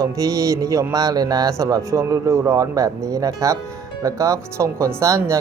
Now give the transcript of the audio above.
รงที่นิยมมากเลยนะสำหรับช่วงฤดูร้อนแบบนี้นะครับ แล้วก็ทรงขนสั้นยัง